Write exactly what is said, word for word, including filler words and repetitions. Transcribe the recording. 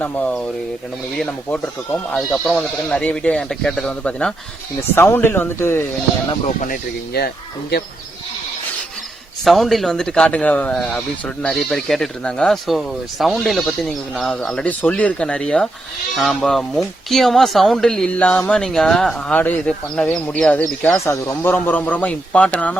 நம்ம ஒரு ரெண்டு மூணு வீடியோ நம்ம போட்டுட்ருக்கோம். அதுக்கப்புறம் வந்து பார்த்தீங்கன்னா நிறைய வீடியோ என்கிட்ட கேட்டது வந்து பார்த்தீங்கன்னா, இந்த சவுண்டில் வந்துட்டு நீங்கள் என்ன ப்ரோ பண்ணிட்டு இருக்கீங்க, இங்கே சவுண்டில் வந்துட்டு காட்டுங்க அப்படின்னு சொல்லிட்டு நிறைய பேர் கேட்டுட்டு இருந்தாங்க. ஸோ சவுண்டில் பற்றி நீங்கள் நான் ஆல்ரெடி சொல்லியிருக்கேன் நிறையா. நம்ம முக்கியமாக சவுண்டில் இல்லாமல் நீங்கள் ஆடு இது பண்ணவே முடியாது. Because அது ரொம்ப ரொம்ப ரொம்ப ரொம்ப இம்பார்ட்டண்டான.